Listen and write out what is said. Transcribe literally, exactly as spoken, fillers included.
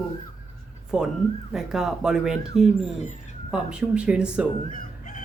ฝนและก็บริเวณที่มีความชุ่มชื้นสูง